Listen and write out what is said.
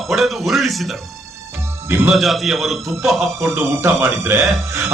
ಹೊಡೆದು ಉರುಳಿಸಿದರು. ನಿಮ್ಮ ಜಾತಿಯವರು ತುಪ್ಪ ಹಾಕೊಂಡು ಊಟ ಮಾಡಿದ್ರೆ.